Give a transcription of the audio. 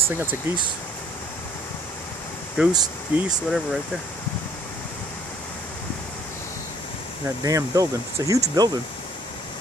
I think that's a geese. Goose, geese, whatever right there. That damn building. It's a huge building.